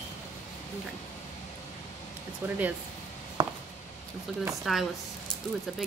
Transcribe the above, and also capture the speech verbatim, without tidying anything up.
Okay. That's what it is. Let's look at the stylus. Ooh, it's a big